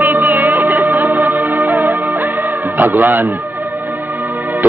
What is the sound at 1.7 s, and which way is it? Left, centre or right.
Music, right.